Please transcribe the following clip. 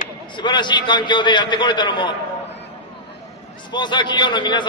素晴らしい環境でやってこれたのも、スポンサー企業の皆様。